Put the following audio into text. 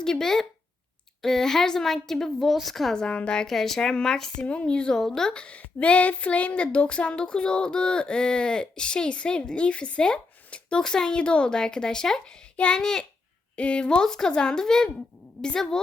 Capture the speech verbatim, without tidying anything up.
Gibi e, her zaman gibi Volts kazandı arkadaşlar. Maksimum yüz oldu. Ve Flame de doksan dokuz oldu. E, şey ise Leaf ise doksan yedi oldu arkadaşlar. Yani e, Volts kazandı ve bize Volts